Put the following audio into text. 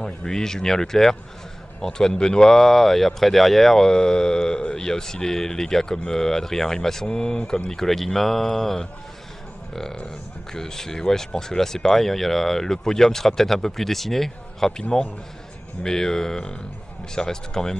Lui, Julien Leclerc, Antoine Benoît, et après derrière, il y a aussi les gars comme Adrien Rimasson, comme Nicolas Guillemin. Donc ouais, je pense que là c'est pareil, hein, le podium sera peut-être un peu plus dessiné rapidement, mais ça reste quand même.